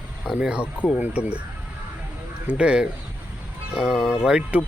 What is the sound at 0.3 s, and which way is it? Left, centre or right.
Speech, centre.